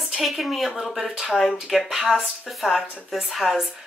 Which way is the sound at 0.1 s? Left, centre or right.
Centre.